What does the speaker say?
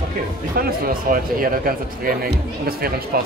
Okay, wie fandest du das heute hier, das ganze Training und das Ferienspaß?